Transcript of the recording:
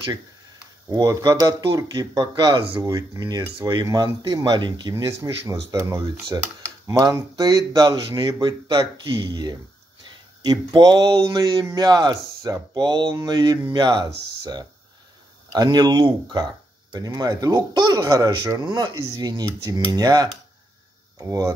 Вот, когда турки показывают мне свои манты маленькие, мне смешно становится. Манты должны быть такие. И полные мяса, а не лука. Понимаете? Лук тоже хорошо, но извините меня. Вот.